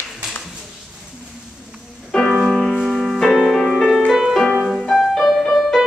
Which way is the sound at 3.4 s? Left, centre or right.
Centre.